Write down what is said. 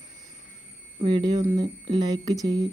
Video ഒന്ന് like ചെയ്യ്.